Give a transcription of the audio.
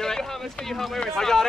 I got it.